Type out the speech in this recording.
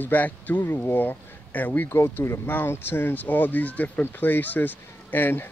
Back through the wall, and we go through the mountains, all these different places, and